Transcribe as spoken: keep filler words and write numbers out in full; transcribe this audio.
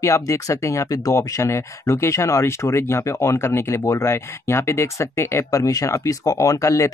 आप देख सकते हैं यहाँ पे दो ऑप्शन है, लोकेशन और स्टोरेज यहाँ पे ऑन करने के लिए बोल रहा है। यहाँ पे देख सकते हैं ऐप परमिशन, आप इसको ऑन कर लेते।